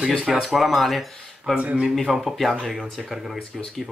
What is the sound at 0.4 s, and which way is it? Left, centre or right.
A man's voice, centre.